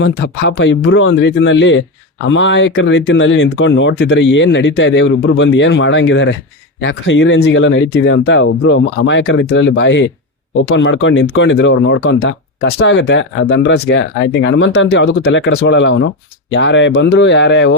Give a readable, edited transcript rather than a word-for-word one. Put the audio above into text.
ಅಂತ ಪಾಪ ಇಬ್ಬರು ಒಂದು ರೀತಿನಲ್ಲಿ ಅಮಾಯಕರ ರೀತಿನಲ್ಲಿ ನಿಂತ್ಕೊಂಡು ನೋಡ್ತಿದ್ದಾರೆ, ಏನು ನಡೀತಾ ಇದೆ, ಇವ್ರಿಬ್ರು ಬಂದು ಏನು ಮಾಡಂಗಿದ್ದಾರೆ, ಯಾಕೋ ಈ ರೇಂಜಿಗೆಲ್ಲ ನಡೀತಿದೆ ಅಂತ ಒಬ್ರು ಅಮಾಯಕರ ರೀತಿಯಲ್ಲಿ ಬಾಯಿ ಓಪನ್ ಮಾಡ್ಕೊಂಡು ನಿಂತ್ಕೊಂಡಿದ್ರು ಅವ್ರು ನೋಡ್ಕೊಂತ. ಕಷ್ಟ ಆಗುತ್ತೆ ಆ ಧನರಾಜ್ಗೆ. I think Hanumantha ಅಂತೂ ಯಾವುದಕ್ಕೂ ತಲೆ ಕೆಡಿಸ್ಕೊಳ್ಳಲ್ಲ ಅವನು. ಯಾರೇ ಬಂದ್ರು ಯಾರೇ.